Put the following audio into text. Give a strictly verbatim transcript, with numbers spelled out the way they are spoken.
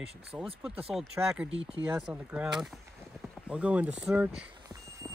So let's put this old Tracker D T S on the ground. I'll go into search.